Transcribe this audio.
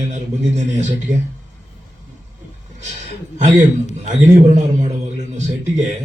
ಏನಾದ್ರು ಬಂದಿದ್ದೇನೆ ಸೆಟ್ಗೆ? ಹಾಗೆ ನಾಗಿನಿ ವರ್ಣ ಅವ್ರು ಮಾಡುವಾಗಲೂ ಸೆಟ್ಗೆ.